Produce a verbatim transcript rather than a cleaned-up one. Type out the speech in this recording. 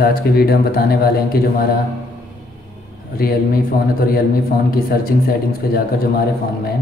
आज के वीडियो में बताने वाले हैं कि जो हमारा रियलमी फ़ोन है, तो रियलमी फ़ोन की सर्चिंग सेटिंग्स पे जाकर जो हमारे फ़ोन में।